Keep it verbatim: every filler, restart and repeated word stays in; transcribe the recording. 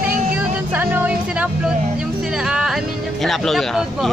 Thank you dun sa ano, yung sina-upload, yung sina, ah, I mean, yung sa In-upload In-upload mo.